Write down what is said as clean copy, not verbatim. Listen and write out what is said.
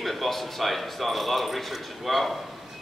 At BostonSight has done a lot of research as well.